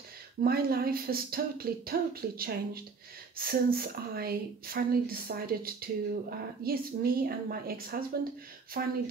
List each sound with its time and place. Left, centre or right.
0.4 s speech: right